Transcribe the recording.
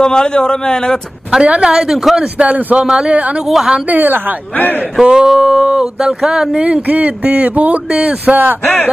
Soomaalidii hore mehe naga tag. Aryaadhaha idinkoon isdaalin Soomaaliya, anigu waxaan dhihi lahay ow dalka ninkii dib u dhisa.